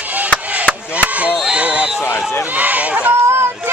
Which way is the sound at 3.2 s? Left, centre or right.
Right.